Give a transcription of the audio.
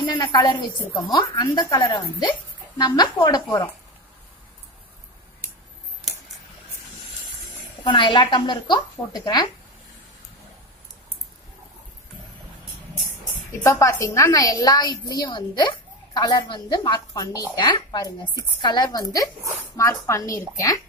என்னென்ன கலர் வச்சிருக்கோமோ அந்த கலரை வந்து நம்ம போட போறோம். இப்போ நான் எல்லா டம்ளருக்கும் போட்டுக்கிறேன். இப்ப பாத்தீங்கன்னா நான் எல்லா இதுலயும் வந்து கலர் வந்து மார்க் பண்ணிட்டேன். பாருங்க, 6 கலர் வந்து மார்க் பண்ணிருக்கேன்.